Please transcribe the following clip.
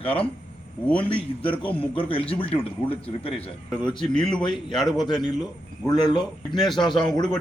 ప్రకారం only ఇద్దరికో ముగ్గురికో eligibility ఉంటుంది గుళ్ళు రిపేర్ చేశారు. అది వచ్చి నీళ్లు పోయి ఏడిపోతాయి నీళ్లు గుళ్ళల్లో. విఘ్నేశ్వర స్వామి గుడి.